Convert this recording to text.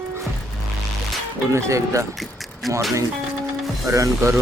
पुन्हा एकदा morning run करून.